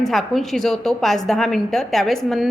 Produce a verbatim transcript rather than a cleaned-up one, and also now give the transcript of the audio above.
झाकून शिजवतो पाच दहा मिनटं, त्यावेळेस मंद.